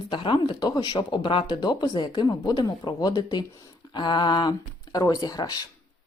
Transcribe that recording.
Інстаграм для того, щоб обрати допис, за яким ми будемо проводити розіграш.